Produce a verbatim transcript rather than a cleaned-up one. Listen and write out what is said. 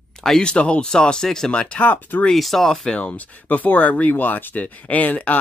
I used to hold Saw six in my top three Saw films before I rewatched it, and uh,